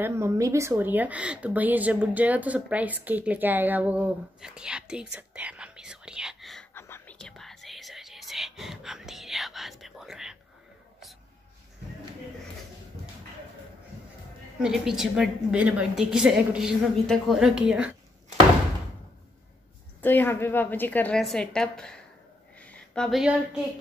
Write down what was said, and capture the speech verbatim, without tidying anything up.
Mummy भी सो रही है, तो भैया जब उठ जाएगा तो सरप्राइज केक लेके आएगा वो। आप देख सकते हैं मम्मी सो रही है, हम मम्मी के पास है, इस वजह से हम धीरे आवाज़ में बोल रहे हैं। मेरे पीछे बर्थ मेरे बर्थडे की सेलिब्रेशन अभी तक हो रखी है। तो यहाँ पे पापा जी कर रहे हैं सेटअप। पापा जी और केक।